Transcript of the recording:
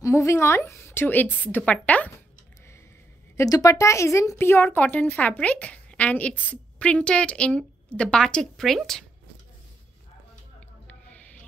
Moving on to its dupatta. The dupatta is in pure cotton fabric and it's printed in the batik print.